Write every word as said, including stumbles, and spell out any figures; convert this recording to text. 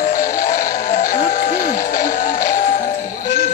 Okay.